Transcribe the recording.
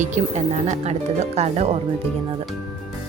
എന്നാണ് അടുത്തത് കാർഡ് ഓർമ്മിപ്പിക്കുന്നത്.